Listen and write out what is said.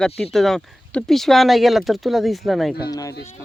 का तिथं जाऊन तू पिशव्या आणाय गेला तर तुला दिसला नाही का? नाही दिसला.